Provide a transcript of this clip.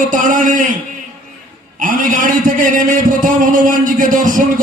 তাড়া নেই। আমি গাড়ি থেকে নেমে প্রথম হনুমানজিকে দর্শন।